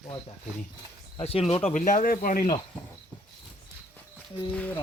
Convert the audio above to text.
ચાખીની હસીન લોટો ભીલા આવે પાણીનો. એ.